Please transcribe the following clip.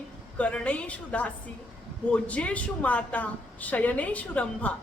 करणेषु दासी, भोज्येषु माता, शयनेषु रंभा.